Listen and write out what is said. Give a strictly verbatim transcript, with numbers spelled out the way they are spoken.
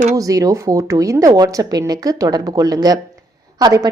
two zero four two இந்த WhatsApp எண்ணுக்கு தொடர்பு கொள்ளுங்க. அதை.